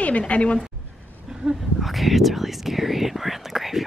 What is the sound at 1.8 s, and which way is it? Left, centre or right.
Speech, centre.